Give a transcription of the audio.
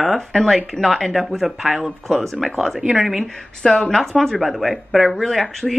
And like not end up with a pile of clothes in my closet, you know what I mean? So not sponsored, by the way, but I really actually